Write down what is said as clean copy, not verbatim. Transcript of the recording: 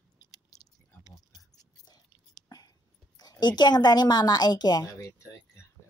Apa? Iki yang ngenteni manake iki. Wedok.